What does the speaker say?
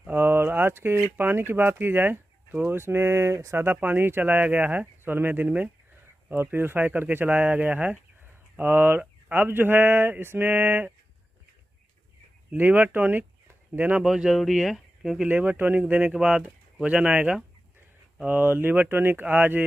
और आज के पानी की बात की जाए तो इसमें सादा पानी ही चलाया गया है 16वें दिन में और प्यूरीफाई करके चलाया गया है। और अब जो है इसमें लीवर टॉनिक देना बहुत ज़रूरी है, क्योंकि लीवर टॉनिक देने के बाद वज़न आएगा। और लीवर टॉनिक आज।